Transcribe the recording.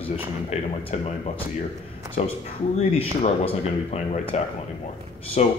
Position and paid him like $10 million a year. So I was pretty sure I wasn't going to be playing right tackle anymore. So